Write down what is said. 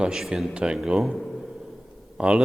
Świętego, ale